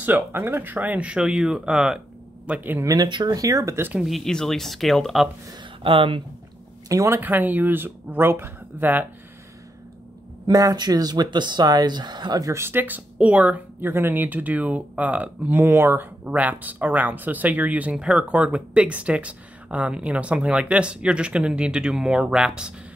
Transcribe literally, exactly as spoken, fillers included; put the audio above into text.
So I'm gonna try and show you uh, like in miniature here, but this can be easily scaled up. Um, you wanna kinda use rope that matches with the size of your sticks, or you're gonna need to do uh, more wraps around. So say you're using paracord with big sticks, um, you know, something like this, you're just gonna need to do more wraps.